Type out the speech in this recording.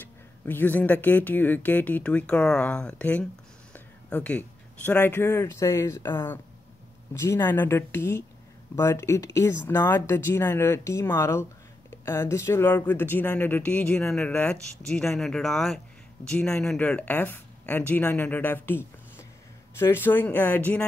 Using the KT Tweaker thing. Okay, so right here it says G900T, but it is not the G900T model. This will work with the G900T, G900H, G900I, G900F and G900FT. So it's showing G9.